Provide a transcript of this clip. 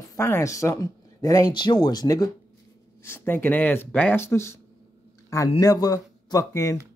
Find something that ain't yours, nigga. Stinking ass bastards. I never fucking